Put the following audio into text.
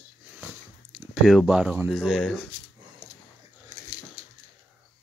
Pill bottle on his ass.